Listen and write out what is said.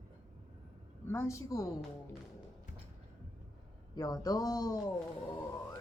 마시고 여덟.